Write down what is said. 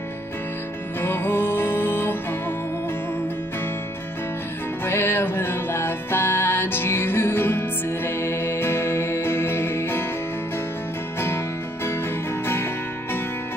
Oh, home, where will I find you today?